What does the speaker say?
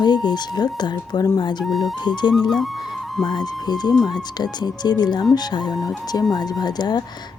হয়ে গেছিলো, তারপর মাছগুলো ভেজে নিলাম। মাছ ভেজে মাছটা ছেঁচে দিলাম। সায়ন হচ্ছে মাছ ভাজা।